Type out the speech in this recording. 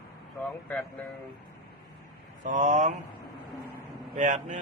281 281